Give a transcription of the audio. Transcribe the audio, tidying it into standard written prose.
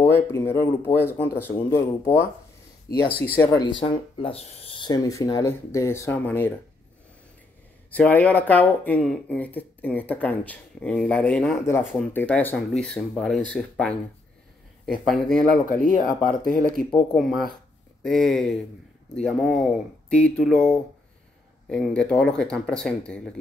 B, primero del grupo B contra segundo del grupo A, y así se realizan las semifinales de esa manera. Se va a llevar a cabo en esta cancha, en la arena de la Fonteta de San Luis, en Valencia, España. España tiene la localía, aparte es el equipo con más, digamos, títulos de todos los que están presentes.